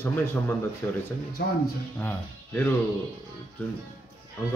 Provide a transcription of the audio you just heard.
सम्बन्ध थियो रहेछ नि। छ नि, छ। मेरो जुन।